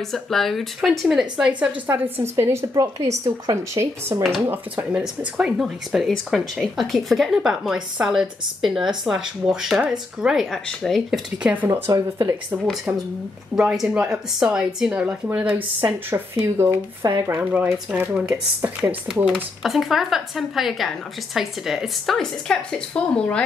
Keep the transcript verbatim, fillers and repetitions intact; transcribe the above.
Upload. twenty minutes later, I've just added some spinach. The broccoli is still crunchy for some reason after twenty minutes, but it's quite nice, but it is crunchy. I keep forgetting about my salad spinner slash washer. It's great, actually. You have to be careful not to overfill it because the water comes riding right up the sides, you know, like in one of those centrifugal fairground rides where everyone gets stuck against the walls. I think if I have that tempeh again, I've just tasted it. It's nice. It's kept its form all right.